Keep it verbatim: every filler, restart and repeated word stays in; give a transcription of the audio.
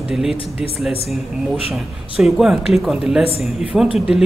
Delete this lesson motion. So you go and click on the lesson. If you want to delete